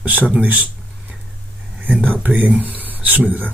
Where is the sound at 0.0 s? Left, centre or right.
Right.